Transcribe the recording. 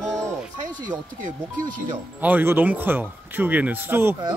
사연 씨 어떻게 못 키우시죠? 아, 이거 너무 커요. 키우기에는 수조.